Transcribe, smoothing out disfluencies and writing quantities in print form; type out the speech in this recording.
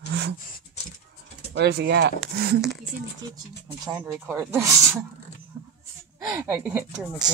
Where's he at? He's in the kitchen. I'm trying to record this. I can't turn the camera.